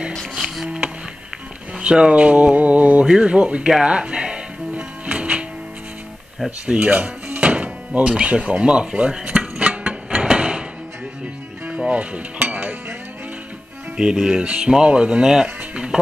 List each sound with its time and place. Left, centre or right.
0.1 s music: centre
1.8 s speech: right
3.8 s music: centre
6.6 s speech: right
9.6 s a sound: right
11.9 s cutlery: right
13.9 s speech: centre